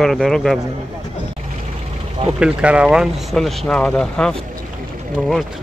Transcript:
Бародаро, гап занем. Opel Caravan, солаш 97.